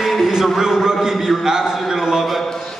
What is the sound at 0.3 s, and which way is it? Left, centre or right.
A man's voice, centre.